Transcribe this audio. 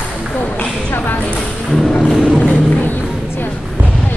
跟我一起下巴雷的衣服，那个衣服不见了。